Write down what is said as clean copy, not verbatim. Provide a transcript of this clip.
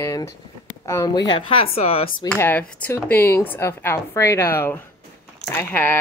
And we have hot sauce. We have two things of Alfredo. I have